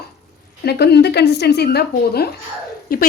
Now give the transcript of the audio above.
எனக்கு வந்து இந்த கன்சிஸ்டன்சி இருந்தால் போதும். இப்போ